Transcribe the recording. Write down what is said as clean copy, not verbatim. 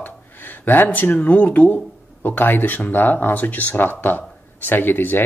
Və həmçinin nurdur o qayıdışında, hansı ki sıratda səy edəcək.